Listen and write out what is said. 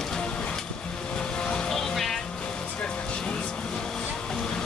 This guy's got shades on.